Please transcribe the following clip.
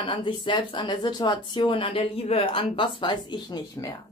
An sich selbst, an der Situation, an der Liebe, an was weiß ich nicht mehr.